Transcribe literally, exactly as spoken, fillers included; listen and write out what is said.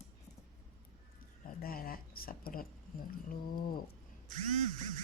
เราได้ละสับปะรดหนึ่งลูก